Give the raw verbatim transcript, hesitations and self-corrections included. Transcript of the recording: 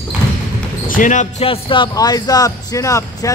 Chin up, chest up, eyes up, chin up, chest.